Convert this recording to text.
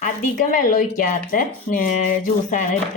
അധികം വെള്ളം ഒഴിക്കാത്ത ജ്യൂസാണ് എടുക്കുക.